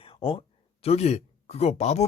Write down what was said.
어? 저기 그거 마법.